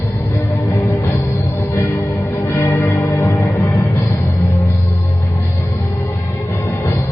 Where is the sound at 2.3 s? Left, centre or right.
Left.